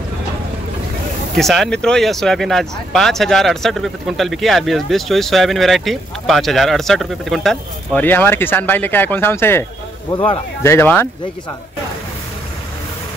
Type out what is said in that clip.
किसान मित्रों, यह सोयाबीन आज 5068 रुपये प्रति क्विंटल बिकी। RBS 2024 soybean variety 5068 रुपये प्रति क्विंटल। और ये हमारे किसान भाई लेके आए, कौन सा उनसे? बोधवाड़ा। जय जवान जय किसान।